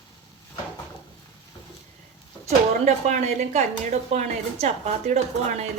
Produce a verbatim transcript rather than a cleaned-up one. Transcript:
ചോറിന്റെ ഒപ്പം ആണേലും കഞ്ഞിയുടെ ഒപ്പം ആണേലും ചപ്പാത്തിയുടെ ഒപ്പം ആണേലും.